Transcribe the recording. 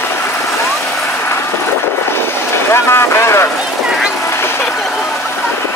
Thomas Böhler.